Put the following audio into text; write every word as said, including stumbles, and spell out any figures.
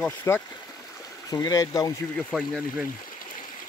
Got stuck, so we're gonna head down and see if we can find anything.